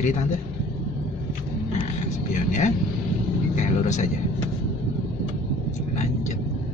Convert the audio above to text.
Kiri, Tante. Nah, spion ya. Oke, lurus aja. Lanjut.